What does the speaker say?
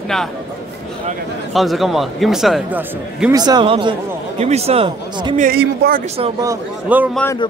Nah. Hamza, come on. Give me something. Give me some, Hamza. Give me some. Just give me an Eid Mubarak or something, bro. A little reminder,